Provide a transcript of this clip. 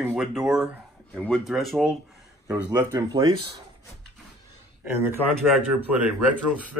Wood door and wood threshold that was left in place. And the contractor put a retrofit.